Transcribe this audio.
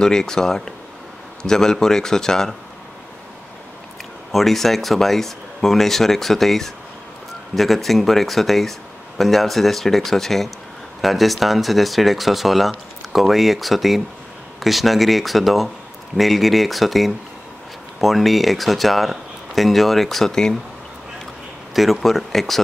108, Jabalpur 104, Odisha 122, Bhubaneswar 123, Jagatsinghpur 123, Punjab suggested 106, Rajasthan suggested 116, Kovai 103, Krishnagiri 102, Nilgiri 103, Pondy 104, Tanjore 103, Tiruppur 100।